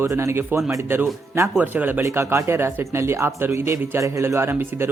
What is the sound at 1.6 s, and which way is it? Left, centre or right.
Speech, right.